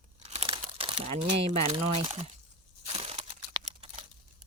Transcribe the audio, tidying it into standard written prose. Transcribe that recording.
บานใหญ่บานน้อยค่ะ